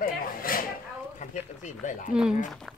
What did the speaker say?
คันเฮ็ดจังซี่ได้หลาย